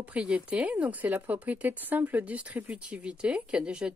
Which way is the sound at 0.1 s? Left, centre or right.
Centre.